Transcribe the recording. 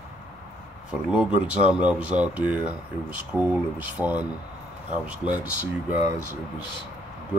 For the little bit of time that I was out there, it was cool, it was fun. I was glad to see you guys. It was good.